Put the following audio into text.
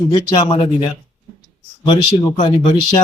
शुभेच्छा आम्हाला दिल्या. बरीचशी लोक आणि बरीचशा.